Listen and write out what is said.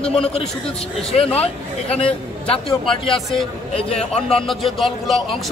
মনে করি শুধু সে নয়, এখানে জাতীয় পার্টি আছে, এই যে অন্যান্য যে দলগুলো অংশ।